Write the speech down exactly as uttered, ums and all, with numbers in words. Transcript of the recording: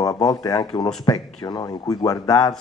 A volte è anche uno specchio, no? In cui guardarsi.